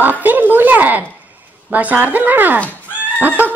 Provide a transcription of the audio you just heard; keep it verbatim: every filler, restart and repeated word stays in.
Aferin Buğlem. Başardın ha. Bak bak.